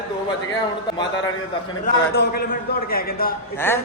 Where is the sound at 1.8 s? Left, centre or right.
Left.